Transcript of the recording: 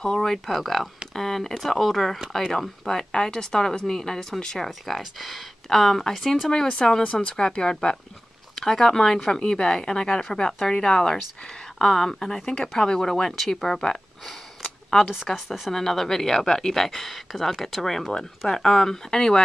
Polaroid Pogo, and it's an older item, but I just thought it was neat and I just want to share it with you guys. I seen somebody was selling this on Scrapyard, but I got mine from eBay and I got it for about $30. And I think it probably would have went cheaper, but I'll discuss this in another video about eBay because I'll get to rambling. But anyway.